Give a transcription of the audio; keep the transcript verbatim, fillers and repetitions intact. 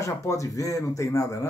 Já pode ver, não tem nada não.